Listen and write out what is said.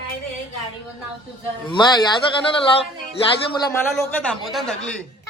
काय रे, गाडीवर नाव तुझं. मग याचा का ना लाव याचे मुला मला लोक थांबवतात थकली.